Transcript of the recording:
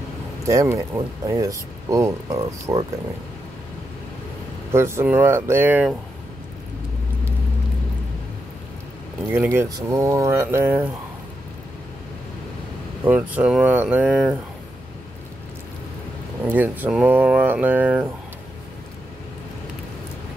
Damn it, I need a spoon or a fork, I mean. Put some right there. You're gonna get some more right there. Put some right there. Get some more right there.